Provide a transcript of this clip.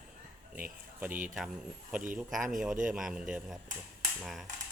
นี่พอดีลูกค้ามีออเดอร์มาเหมือนเดิมครับมา